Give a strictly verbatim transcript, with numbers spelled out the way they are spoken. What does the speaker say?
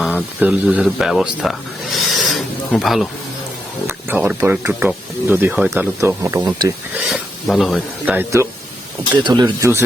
তেঁতুল জুসের ব্যবস্থা ভালো। খাওয়ার পর একটু টক যদি হয় তাহলে তো মোটামুটি ভালো হয়। তাই তো তেঁতুলের জুস।